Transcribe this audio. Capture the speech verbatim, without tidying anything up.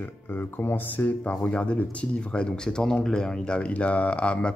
Euh, commencer par regarder le petit livret. Donc c'est en anglais, hein. Il a, il a, à ma